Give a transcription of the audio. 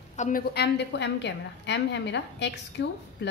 अब मेरे को m देखो, m क्या है मेरा, m है मेरा x cube plus.